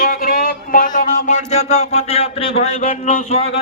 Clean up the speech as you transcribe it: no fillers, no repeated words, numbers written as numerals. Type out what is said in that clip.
Group માતાના મઢ જતા પદયાત્રી ભાઈ બહેનનું સ્વાગત.